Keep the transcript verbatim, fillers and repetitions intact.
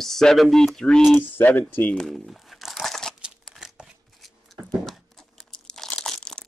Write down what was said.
seventy-three seventeen.